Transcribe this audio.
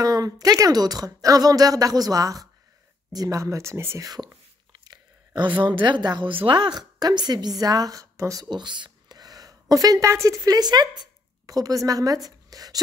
Quelqu'un d'autre, un vendeur d'arrosoirs, dit Marmotte, mais c'est faux. Un vendeur d'arrosoirs? Comme c'est bizarre, pense Ours. On fait une partie de fléchettes? Propose Marmotte.